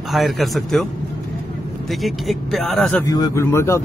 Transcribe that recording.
Higher कर सकते हो। देखिए एक प्यारा सा व्यू है गुलमर्ग का।